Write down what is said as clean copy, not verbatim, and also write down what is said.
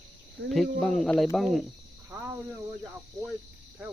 พริกบ้างอะไรบ้าง ข้าวเนี่ยว่าจะเอากล้วยแถว